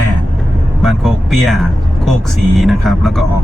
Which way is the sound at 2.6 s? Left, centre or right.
Centre.